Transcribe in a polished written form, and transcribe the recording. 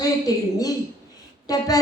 Тильній. Тепер.